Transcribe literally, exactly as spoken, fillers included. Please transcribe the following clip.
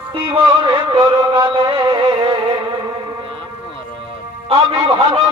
দিব রে তোর গালে। আমি ভালো।